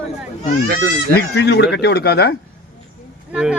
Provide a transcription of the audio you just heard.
నీకు ఫీజులు కూడా కట్టేవాడు కాదా?